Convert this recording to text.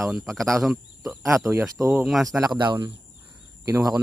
Pagkatapos ng 2 years, 2 months na lockdown, kinuha ko.